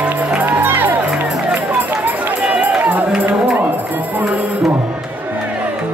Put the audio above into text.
And the reward for following God.